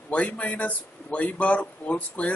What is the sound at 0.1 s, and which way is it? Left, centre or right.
A man's voice, left.